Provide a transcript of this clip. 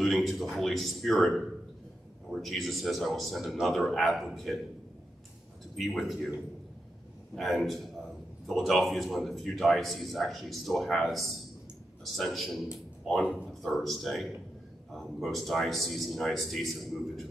Alluding to the Holy Spirit, where Jesus says, I will send another advocate to be with you. And Philadelphia is one of the few dioceses that actually still has Ascension on a Thursday. Most dioceses in the United States have moved it to